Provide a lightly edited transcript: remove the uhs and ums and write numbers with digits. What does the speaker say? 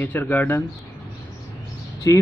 Nature garden.